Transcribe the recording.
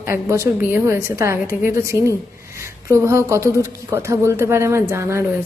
এক বছর বিয়ে হয়েছে, তার আগে থেকেই তো চিনি। প্রবাহ কতদূর কি কথা বলতে পারে আমার জানা রয়েছে।